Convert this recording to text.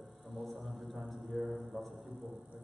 Promotes 100 times a year, lots of people.